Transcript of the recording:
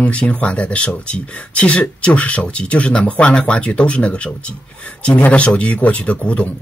新换代的手机，其实就是手机，就是那么换来换去都是那个手机。今天的手机与过去的古董。